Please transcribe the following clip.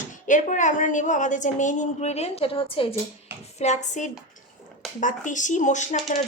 এরপরে আমরা নিব আমাদের যে মেইন ইনগ্রিডিয়েন্ট, সেটা হচ্ছে এই যে ফ্ল্যাক্সিড বা তিসি মশলা, আপনারা।